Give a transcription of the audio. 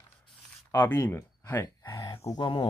アビーム。はい。ここはもう、